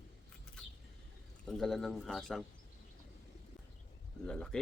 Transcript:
Tanggalan ng hasang. Lalaki.